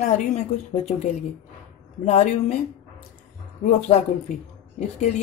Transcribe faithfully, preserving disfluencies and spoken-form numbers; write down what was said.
बना रही हूँ मैं कुछ बच्चों के लिए बना रही हूँ मैं रूह अफ़ज़ा कुल्फ़ी। इसके लिए।